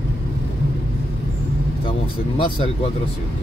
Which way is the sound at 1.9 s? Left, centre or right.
Left.